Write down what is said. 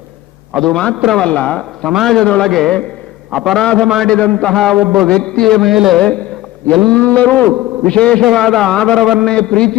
ಅದು ಮಾತ್ರವಲ್ಲ, ಸಮಾಜದೊಳಗೆ ಅಪರಾಧ ಮಾಡಿದಂತಹ ಒಬ್ಬ ವ್ಯಕ್ತಿಯ ಮೇಲೆ ಎಲ್ಲರೂ ವಿಶೇಷವಾದ ಆದರವನ್ನೇ ಪ್ರೀತಿ.